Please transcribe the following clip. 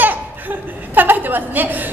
考えてますね。